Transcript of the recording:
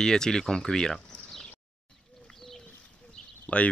تحياتي لكم كبيرة. الله.